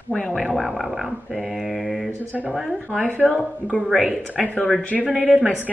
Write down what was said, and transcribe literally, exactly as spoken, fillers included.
Wow, wow, wow, wow, wow. There's a second one. I feel great. I feel rejuvenated. My skin